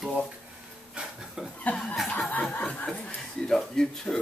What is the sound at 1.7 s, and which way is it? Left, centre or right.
Chuckle, left.